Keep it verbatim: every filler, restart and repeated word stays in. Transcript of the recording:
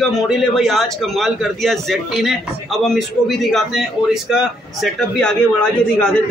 का मॉडल है भाई, आज कमाल कर दिया जेड टी ने। अब हम इसको भी दिखाते हैं और इसका सेटअप भी आगे बढ़ा के दिखा देते हैं।